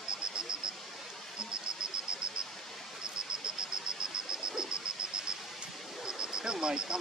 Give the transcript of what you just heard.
ធ្វើម៉េច?